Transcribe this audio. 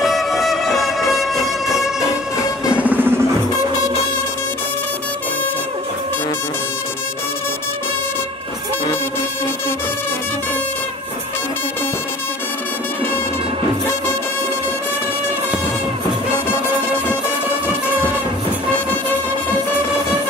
(no speech)